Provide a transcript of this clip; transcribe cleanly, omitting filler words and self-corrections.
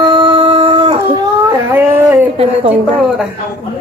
Ải ơi, ꞌchí ꞌto đa.